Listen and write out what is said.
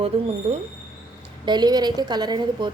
ముందు daily wear అయితే colour అనేది పోతుంది.